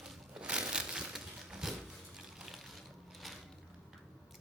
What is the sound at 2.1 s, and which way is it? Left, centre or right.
Music, centre.